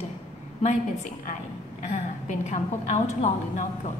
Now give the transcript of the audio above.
ไม่เป็นเสียง I เป็นคำพวก outlaw หรือนอกกฎ